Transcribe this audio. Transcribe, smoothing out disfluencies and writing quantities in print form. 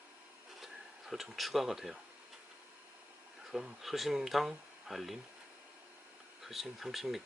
설정 추가가 돼요. 그래서 수심당 알림, 수심 30m.